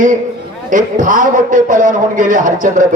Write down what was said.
एक फार मोठे पलवान होऊन गेले हरिश्चंद्र.